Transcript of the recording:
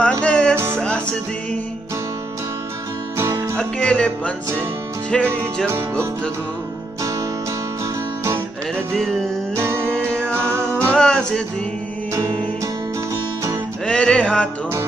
ने सांस दी, अकेलेपन से छेड़ी जब गुफ्तगू, मेरे दिल ने आवाज दी, मेरे हाथों।